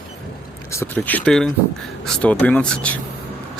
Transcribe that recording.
134, 111.